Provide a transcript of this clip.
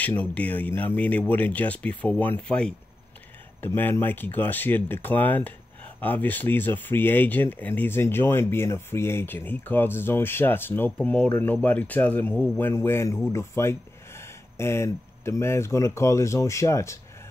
Deal, you know what I mean? It wouldn't just be for one fight. The man Mikey Garcia declined. Obviously, he's a free agent, and he's enjoying being a free agent. He calls his own shots. No promoter, nobody tells him who, when, where, and who to fight. And the man's going to call his own shots.